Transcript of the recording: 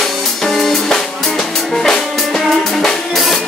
(no speech)